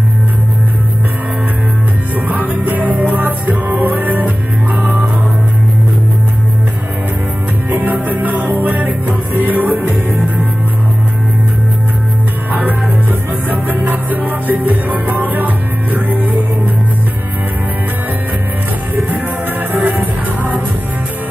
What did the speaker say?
So Mama, yeah, what's going on? Ain't nothing new when it comes to you and me. I'd rather trust myself and not to watch you give up on your dreams. If you were ever in doubt.